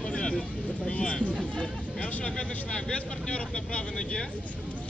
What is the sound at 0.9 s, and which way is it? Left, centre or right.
Speech, left.